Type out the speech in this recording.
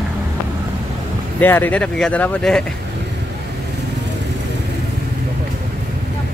Dek, hari ini ada kegiatan apa, Dek?